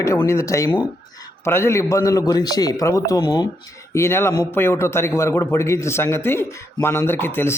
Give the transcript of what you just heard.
ఉండింది టైము. ప్రజల ఇబ్బందుల గురించి ప్రభుత్వము ఈ నెల 31వ తారీఖు వరకు కూడా పొడిగించిన సంగతి మనందరికీ తెలిసి.